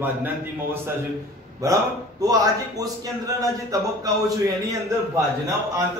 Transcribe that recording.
ભાજનાંતિમ અવસ્થા છે, બરાબર? તો આ જે કોષ કેન્દ્રના જે તબક્કાઓ છે એની અંદર ભાજના આંતર